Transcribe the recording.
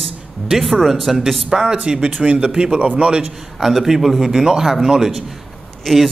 Difference and disparity between the people of knowledge and the people who do not have knowledge is